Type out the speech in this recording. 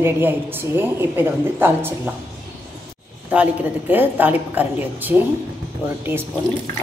Ready ஆயிடுச்சு. இப்போ இதை வந்து தாளிச்சிடலாம். தாளிக்கிறதுக்கு தாளிப்பு கரண்டி வச்சு ஒரு டீஸ்பூன்.